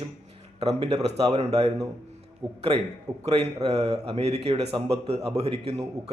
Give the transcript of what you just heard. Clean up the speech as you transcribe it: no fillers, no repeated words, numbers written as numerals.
ട്രംപിന്റെ പ്രസ്താവന ഉണ്ടായിരുന്നു, ഉക്രൈൻ അമേരിക്കയുടെ സമ്പത്ത് അപഹരിക്കുന്നു.